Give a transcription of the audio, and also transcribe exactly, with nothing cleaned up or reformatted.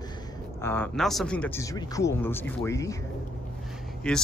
Uh, now something that is really cool on those Evo eighty is